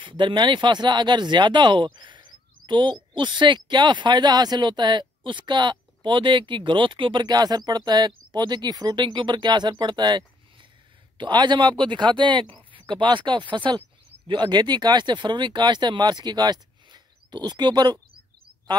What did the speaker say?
दरमियानी फासला अगर ज़्यादा हो तो उससे क्या फ़ायदा हासिल होता है, उसका पौधे की ग्रोथ के ऊपर क्या असर पड़ता है, पौधे की फ्रूटिंग के ऊपर क्या असर पड़ता है। तो आज हम आपको दिखाते हैं कपास का फसल जो अगेती काश्त है, फरवरी काश्त है, मार्च की काश्त, तो उसके ऊपर।